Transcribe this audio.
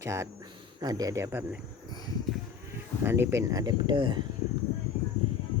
ชาร์จเดี๋ยวแป๊บนึง อันนี้เป็นอะแดปเตอร์